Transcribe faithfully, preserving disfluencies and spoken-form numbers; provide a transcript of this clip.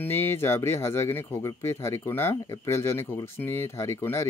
Ni jabri hajagni khogrikbri tarikona April jani khogriksni tarikona.